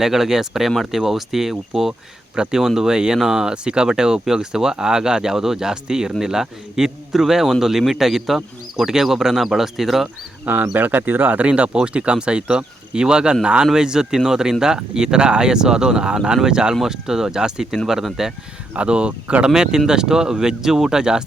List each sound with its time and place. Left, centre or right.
0.0 s speech: centre
1.9 s speech: right
2.6 s speech: centre
3.5 s speech: right; by 10.1 s centre
10.8 s speech: right
11.3 s speech: right
11.7 s speech: right
18.8 s speech: right
19.5 s speech: right